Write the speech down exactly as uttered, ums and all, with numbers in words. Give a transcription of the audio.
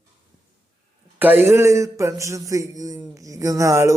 കൈകളിൽ പെൻഷൻ സ്വീകരിക്കുന്ന ആളുകൾ.